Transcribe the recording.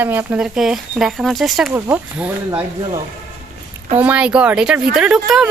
আমি আপনাদেরকে দেখানোর চেষ্টা করব। মোবাইলে লাইট জ্বালাও। ও মাই গড, এটার ভিতরে ঢুকতে হবে।